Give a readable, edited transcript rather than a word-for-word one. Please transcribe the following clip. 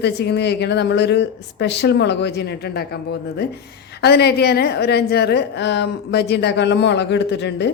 വെച്ചിരിക്കുന്നത് കഴിക്കേണ്ടത് നമ്മളൊരു സ്പെഷ്യൽ മുളക് ബജിയായിട്ട് ഉണ്ടാക്കാൻ പോകുന്നത്. അതിനായിട്ട് ഞാൻ ഒരു 5-6 ബജി ഉണ്ടാക്കാനുള്ള മുളക് എടുത്തിട്ടുണ്ട്.